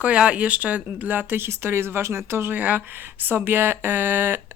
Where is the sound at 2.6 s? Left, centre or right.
Right.